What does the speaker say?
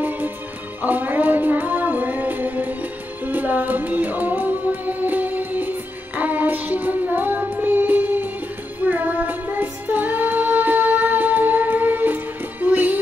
Or an hour. Love me always as you love me from the start. We